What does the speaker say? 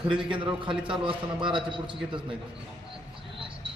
खरेदी केंद्रावर खाली चालू असताना 12च्या पुढचे घेतच नाहीत.